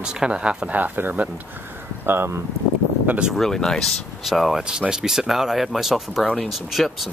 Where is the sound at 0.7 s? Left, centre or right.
Right.